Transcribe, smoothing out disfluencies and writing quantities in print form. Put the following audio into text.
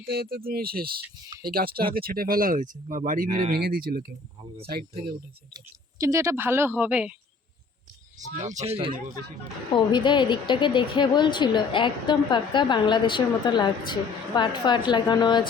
তো তুমি শেষ। এই গাছটা আগে ছেটে ফেলা হয়েছে বা বাড়ি মেরে ভেঙে দিয়েছিল কেউ, সাইড থেকে উঠেছে এটা। কিন্তু এটা ভালো হবে। স্মেল ছেড়ে দিয়েছে। অভিদা এদিকটাকে দেখে বলছিল একদম পাক্কা বাংলাদেশের মতো লাগছে, পাট ফাট লাগানো আছে।